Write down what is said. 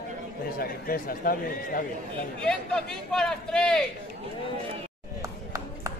Pesa, que pesa, está bien, está bien, está bien. 105 a las 3.